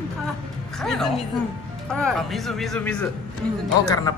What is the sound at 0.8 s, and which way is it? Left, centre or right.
Speech, centre.